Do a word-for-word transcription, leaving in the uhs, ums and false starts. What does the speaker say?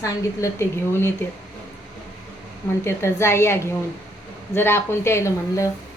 सांगितलं ते घेऊन येतात, म्हणते तर जा या घेऊन. जर आपण त्याला म्हणलं.